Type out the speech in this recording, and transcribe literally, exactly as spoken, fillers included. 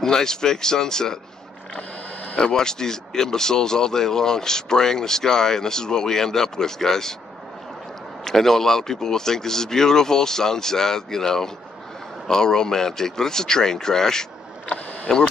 Nice fake sunset. I watched these imbeciles all day long spraying the sky, and this is what we end up with, guys. I know a lot of people will think this is beautiful sunset, you know, all romantic, but it's a train crash. And we're